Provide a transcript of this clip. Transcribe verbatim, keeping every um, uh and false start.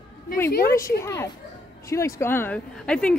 Wait, what does No, she likes she have? She likes, I don't know. I think.